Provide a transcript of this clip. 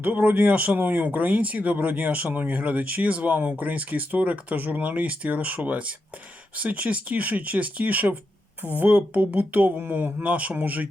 Доброго дня, шановні українці, доброго дня, шановні глядачі. З вами український історик та журналіст Ігор Швець. Все частіше і частіше в побутовому нашому житті.